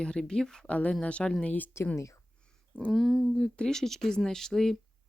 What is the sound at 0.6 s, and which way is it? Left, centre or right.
Speech, left.